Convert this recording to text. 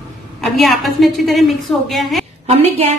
अब ये आपस में अच्छी तरह मिक्स हो गया है। हमने गैस